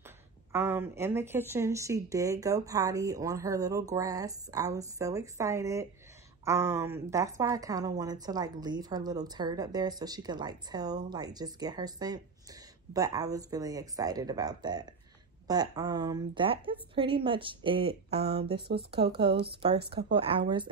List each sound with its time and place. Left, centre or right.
0.5 s speech: centre
19.9 s speech: centre